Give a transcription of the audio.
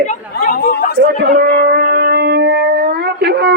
খেলো।